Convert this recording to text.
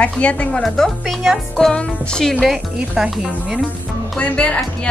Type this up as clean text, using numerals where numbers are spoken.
Aquí ya tengo las dos piñas con chile y tajín. Miren, como pueden ver, aquí ya